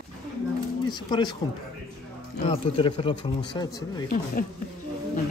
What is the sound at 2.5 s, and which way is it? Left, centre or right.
Speech, centre.